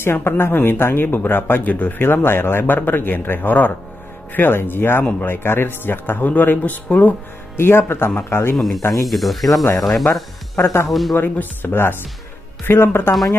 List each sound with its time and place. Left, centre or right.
0.0 s speech: left
2.0 s speech: left
4.3 s speech: left
7.5 s speech: left
8.5 s speech: centre
11.1 s speech: left